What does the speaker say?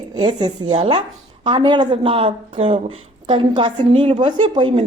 వేసేసేయాల. ఆ నీళ్ళ ఇంకాస్త నీళ్ళు పోసి పొయ్యి మీద.